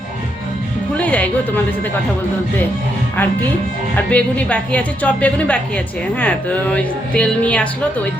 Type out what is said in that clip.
ভুলে যাই গো তোমাদের সাথে কথা বলতে বলতে আর কি। আর বেগুনি বাকি আছে, চপ বেগুনি বাকি আছে। হ্যাঁ, তো ওই তেল নিয়ে আসলো, তো ওই।